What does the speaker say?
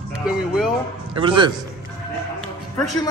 Then we will. Hey, what is this? Friction.